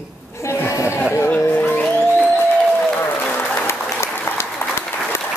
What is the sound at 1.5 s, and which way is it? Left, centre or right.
Music, left.